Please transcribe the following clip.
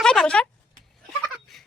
High পাগল সর।